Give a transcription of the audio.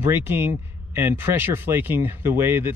Breaking and pressure flaking the way that